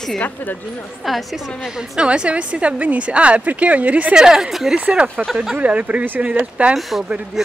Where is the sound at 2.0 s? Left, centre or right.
Right.